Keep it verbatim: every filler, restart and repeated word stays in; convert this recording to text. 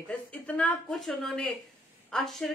इतना कुछ उन्होंने आश्चर्य।